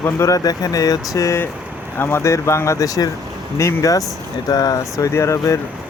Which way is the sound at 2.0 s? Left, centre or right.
Left.